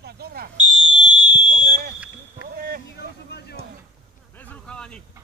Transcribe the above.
Dobre. Bez rúk, chalani.